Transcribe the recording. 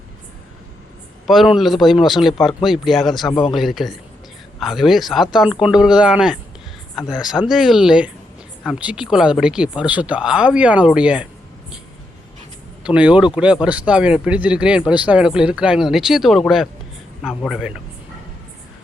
11லிருந்து 13 வசனங்களை பார்க்கும்போது இப்படியாக அந்த சம்பவங்கள் இருக்கிறது. ஆகவே சாத்தான் கொண்டு வருகிறதான அந்த சந்தேகங்களிலே நாம் சிக்கிக்கொள்ளாதபடிக்கு பரிசுத்த ஆவியானவருடைய துணையோடு கூட, பரிசுத்த ஆவியானவர் பிடித்திருக்கிறேன், பரிசுத்த ஆவியானவருக்குள் இருக்கிறார் என்ற நிச்சயத்தோடு கூட நாம் ஓட வேண்டும்.